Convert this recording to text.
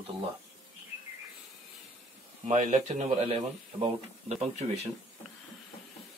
My lecture number 11 about the punctuation.